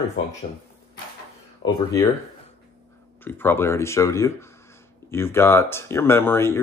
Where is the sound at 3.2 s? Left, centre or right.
Centre.